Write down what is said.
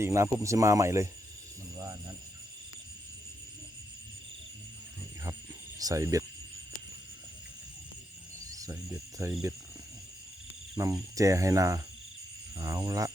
อีกน้ำปุ๊บมันจะมาใหม่เลย มันว่านั้น นี่ครับ ใส่เบ็ด ใส่เบ็ด ใส่เบ็ด นำแจไฮนา เอาละ